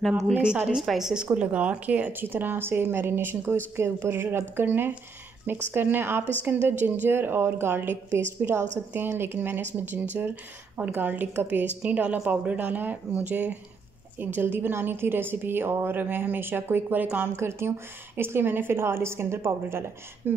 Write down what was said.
भूल गई सारे स्पाइसेस को लगा के अच्छी तरह से मैरिनेशन को इसके ऊपर रब करना है, मिक्स करना है। आप इसके अंदर जिंजर और गार्लिक पेस्ट भी डाल सकते हैं, लेकिन मैंने इसमें जिंजर और गार्लिक का पेस्ट नहीं डाला, पाउडर डाला है। मुझे एक जल्दी बनानी थी रेसिपी और मैं हमेशा क्विक वाले काम करती हूँ, इसलिए मैंने फ़िलहाल इसके अंदर पाउडर डाला है।